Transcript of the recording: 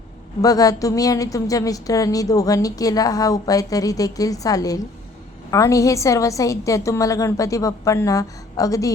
बघा, तुम्ही आणि तुमच्या मिस्टरांनी दोघांनी केला हा उपाय तरी देखील चालेल. आणि हे सर्व साहित्य तुम्हाला गणपती बाप्पांना अगदी.